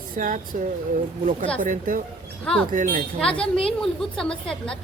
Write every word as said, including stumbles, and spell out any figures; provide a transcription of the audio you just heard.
समस्याच अ, लोकांपर्यंत हा पोहोचलेल्या नाहीत. ह्या ज्या मेन मूलभूत समस्या आहेत ना.